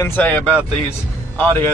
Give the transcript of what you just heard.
Say about these audio.